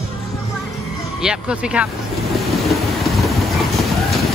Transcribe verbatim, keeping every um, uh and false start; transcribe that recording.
Yep, of course we can.